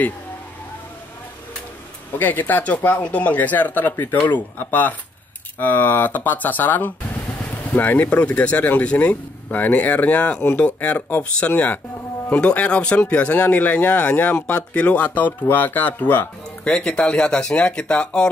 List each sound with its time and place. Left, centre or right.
2.1 s speech: left